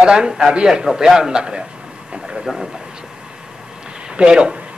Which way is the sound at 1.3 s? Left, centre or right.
Right.